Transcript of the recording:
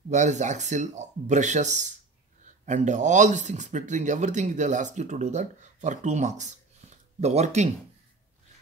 Where is axle, brushes, and all these things, splittering, everything they will ask you to do that for 2 marks. The working.